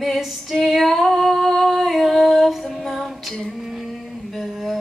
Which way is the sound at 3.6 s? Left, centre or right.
Centre.